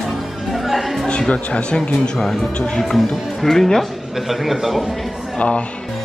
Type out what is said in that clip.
지가 잘생긴 줄 알겠죠, 지금도? 들리냐? 내가 잘생겼다고? 아.